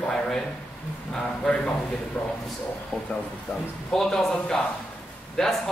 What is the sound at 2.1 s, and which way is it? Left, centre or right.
Speech, left.